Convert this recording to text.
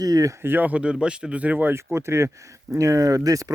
Ті ягоди, от бачите, дозрівають, котрі десь.